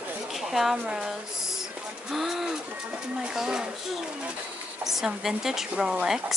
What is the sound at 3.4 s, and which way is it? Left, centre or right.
Speech, centre.